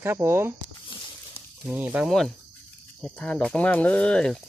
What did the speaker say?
ครับผม นี่บางม่วน เห็ดทานดอกงามๆเลย